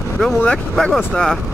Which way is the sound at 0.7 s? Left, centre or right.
Centre.